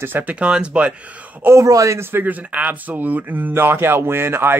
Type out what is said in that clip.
Decepticons. But overall, I think this figure is an absolute knockout win. I